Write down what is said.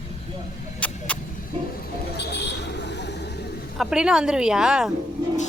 அப்படின்னு வந்துடுவியா?